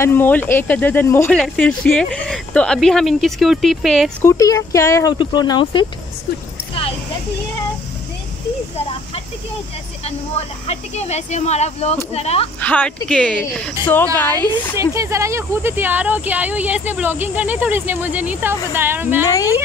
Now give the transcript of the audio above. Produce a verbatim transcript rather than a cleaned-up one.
अनमोल, एक अदद अनमोल है सिर्फ ये। तो अभी हम इनकी स्कूटी पे, स्कूटी है क्या है, how to pronounce it? Scooty. जैसे ये है देसी जरा हट के, जैसे अनमोल हट के, वैसे हमारा व्लॉग जरा हट के। सो गाइस देखे जरा, ये खुद तैयार हो के आई हुई है, इसने व्लॉगिंग करनी थोड़ी, इसने मुझे नहीं था बताया और मैं नहीं।